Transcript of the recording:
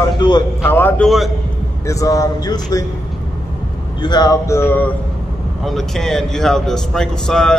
How to do it. How I do it is usually you have the, on the can, you have the sprinkle side.